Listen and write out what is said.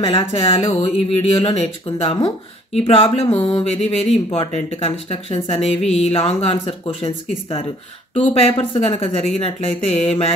ఎలా చేయాలో ఈ వీడియోలో నేర్చుకుందాము. ఈ problem very very important. Constructions అనేవి లాంగ్ ఆన్సర్ క్వశ్చన్స్కి ఇస్తారు. 2 పేపర్స్ కనుక జరిగినట్లయితే.